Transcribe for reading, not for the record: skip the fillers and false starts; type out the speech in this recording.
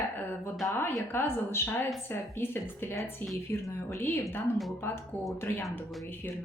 Вода, яка залишається після дистиляції ефірної олії, в даному випадку трояндової ефірної.